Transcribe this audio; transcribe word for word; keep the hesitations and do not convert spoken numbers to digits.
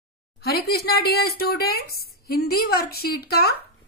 Hare Krishna dear students, Hindi worksheet का।